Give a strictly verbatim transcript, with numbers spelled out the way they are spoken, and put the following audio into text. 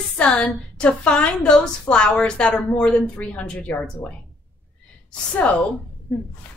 Son to find those flowers that are more than three hundred yards away. So